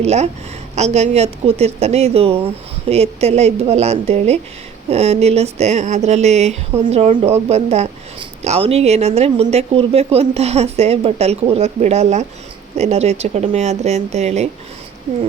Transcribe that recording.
ಇಲ್ಲ, ಹಂಗಂಗೆ ಅದು ಕೂತಿರ್ತಾನೆ. ಇದು ಎತ್ತೆಲ್ಲ ಇದ್ವಲ್ಲ ಅಂತೇಳಿ ನಿಲ್ಲಿಸ್ದೆ. ಅದರಲ್ಲಿ ಒಂದು ರೌಂಡ್ ಹೋಗಿ ಬಂದ. ಅವನಿಗೇನಂದರೆ ಮುಂದೆ ಕೂರಬೇಕು ಅಂತ ಆಸೆ, ಬಟ್ ಅಲ್ಲಿ ಕೂರಕ್ಕೆ ಬಿಡಲ್ಲ, ಏನಾದ್ರು ಹೆಚ್ಚು ಕಡಿಮೆ ಆದರೆ ಅಂತೇಳಿ.